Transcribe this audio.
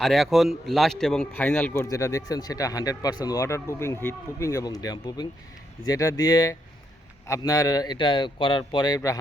আর এখন লাস্ট এবং final coat যেটা দেখছেন সেটা 100% water proofing, hit proofing এবং ড্যাম প্রুফিং, যেটা দিয়ে আপনার এটা করার পরে।